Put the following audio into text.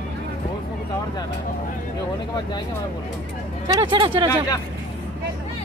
उसको कुछ और जाना है, ये होने के बाद जाएंगे, मैं बोल रहा हूँ। चलो चलो चलो चलो।